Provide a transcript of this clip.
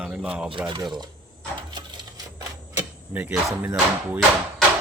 Namin mga kabrother, oh. May kesame na rin po yan.